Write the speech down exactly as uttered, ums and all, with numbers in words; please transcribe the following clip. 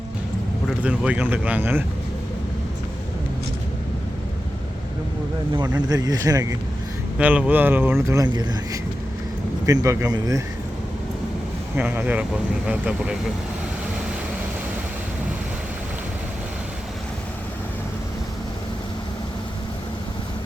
இப்படி எடுத்துன்னு போய் கொண்டிருக்கிறாங்க. என்ன பண்ணுன்னு தெரியுது எனக்கு. அதில் போதும், அதில் ஒன்று துணங்கி எனக்கு பின்பக்கம் இது. அது வேறு போதும் போல இருக்கு.